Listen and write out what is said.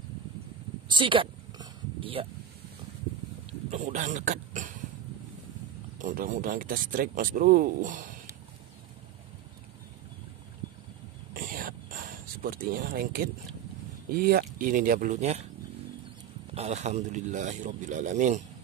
Sikat. Iya. Mudah-mudahan dekat. Mudah-mudahan kita strike Mas Bro. Iya, sepertinya lengket. Iya, ini dia belutnya. Alhamdulillahirabbil alamin.